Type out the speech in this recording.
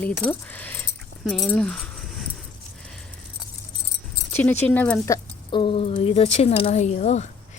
తెలీదు. నేను చిన్న చిన్నవంతా. ఓ ఇది వచ్చిందన్న, అయ్యో.